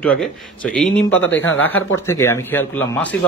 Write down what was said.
একটু আগে। তো এই নিম পাতাটা এখানে রাখার পর থেকে আমি খেয়াল করলাম মাছি।